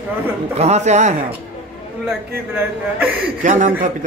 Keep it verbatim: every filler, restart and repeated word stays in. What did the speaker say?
कहाँ से आए हैं आप? लखीसराय। क्या नाम था पिता?